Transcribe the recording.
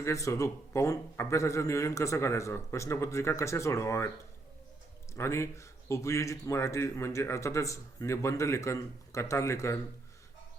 स्वरूप पाहून अभ्यासाचं नियोजन कसं करायचं, प्रश्नपत्रिका कशा सोडवाव्यात आणि उपयोजित मराठी म्हणजे अर्थातच निबंध लेखन, कथालेखन.